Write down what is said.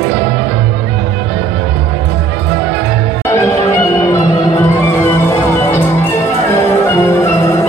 (no speech)